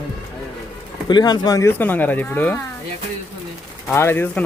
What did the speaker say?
పులిహాన్స్ మనం తీసుకున్నాం కదా ఇప్పుడు. ఎక్కడ తీసుకుంది? ఆడ తీసుకున్నాం.